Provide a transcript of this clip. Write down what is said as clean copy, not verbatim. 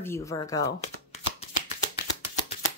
You, Virgo.